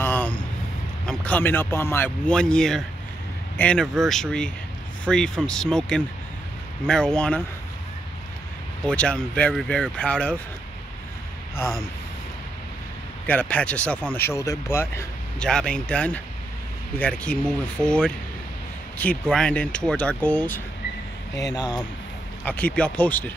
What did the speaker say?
I'm coming up on my 1 year anniversary free from smoking marijuana, which I'm very, very proud of. Got to pat yourself on the shoulder, but job ain't done. We got to keep moving forward, keep grinding towards our goals, and I'll keep you all posted.